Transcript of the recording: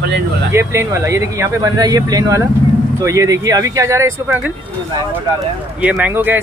Plane वाला। ये plane वाला, ये देखिए यहाँ पे बन रहा है ये प्लेन वाला। तो ये देखिए अभी क्या जा रहा है इसके ऊपर अंकल? मैंगो डाले हैं। ये मैंगो गया।